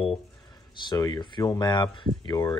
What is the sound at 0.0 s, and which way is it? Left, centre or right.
Speech, centre.